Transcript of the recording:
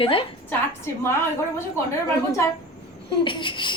চাটছে মা ওই ঘরে বসে কন্টেনার বার করছে। আর।